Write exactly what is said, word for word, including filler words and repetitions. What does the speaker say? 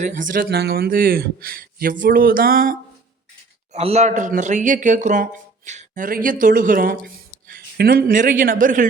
ஹஸ்ரத், நாங்கள் வந்து எவ்வளோ தான் அல்லாட்ட நிறைய கேட்குறோம், நிறைய தொழுகிறோம், இன்னும் நிறைய நபர்கள்.